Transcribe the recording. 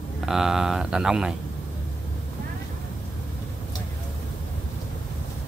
Đàn ong này.